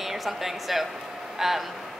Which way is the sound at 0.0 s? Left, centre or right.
Centre.